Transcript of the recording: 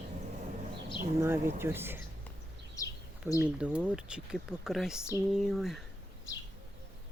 І навіть ось помідорчики покрасніли.